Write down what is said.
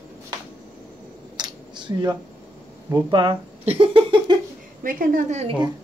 是啊，无疤。没看到这个，你看。